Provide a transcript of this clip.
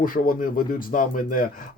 Що вони ведуть з нами не.